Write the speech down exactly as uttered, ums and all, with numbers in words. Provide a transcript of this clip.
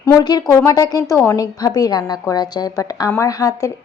মুরগির কোরমাটা কিন্তু অনেকভাবেই রান্না করা যায়, বাট আমার হাতের।